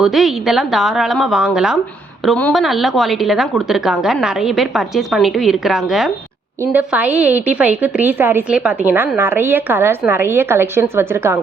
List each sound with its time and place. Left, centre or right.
0.0 s a woman's voice: centre